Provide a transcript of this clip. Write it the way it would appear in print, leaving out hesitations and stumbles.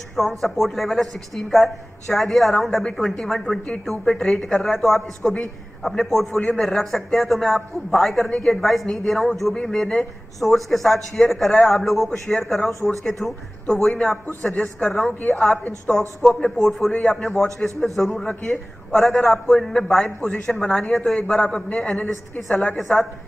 Strong support level है 16 का, शायद ये अराउंड अभी 21-22 पे ट्रेड कर रहा है, तो आप इसको भी अपने पोर्टफोलियो में रख सकते हैं। तो मैं आपको बाय करने की एडवाइस नहीं दे रहा हूँ, जो भी मैंने सोर्स के साथ शेयर करा है आप लोगों को शेयर कर रहा हूँ सोर्स के थ्रू, तो वही मैं आपको सजेस्ट कर रहा हूँ कि आप इन स्टॉक्स को अपने पोर्टफोलियो या अपने वॉच लिस्ट में जरूर रखिए। और अगर आपको इनमें बाइंग पोजीशन बनानी है तो एक बार आप अपने एनालिस्ट की सलाह के साथ।